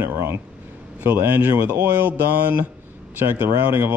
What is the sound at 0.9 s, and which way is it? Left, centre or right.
Speech, right.